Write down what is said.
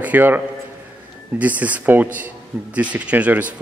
Here, this is faulty. This exchanger is